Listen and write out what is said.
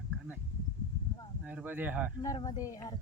का नाही? वा. नर्मदे हर. नर्मदे हर.